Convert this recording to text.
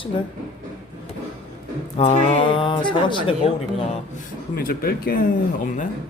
아, 사각지대 거울이구나. 그럼 이제 뺄 게 없네?